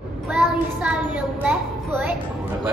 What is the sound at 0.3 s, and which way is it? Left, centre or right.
A child's voice, centre.